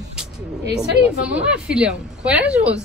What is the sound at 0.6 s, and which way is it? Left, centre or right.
Speech, right.